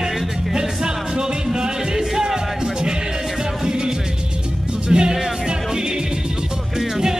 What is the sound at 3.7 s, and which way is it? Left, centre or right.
Music, right.